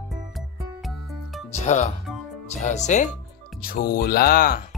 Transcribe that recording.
झ, झ से झोला।